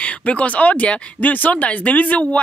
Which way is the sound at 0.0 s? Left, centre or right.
Left.